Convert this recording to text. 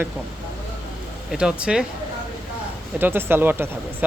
কম। এটা হচ্ছে সালোয়ারটা থাকবে।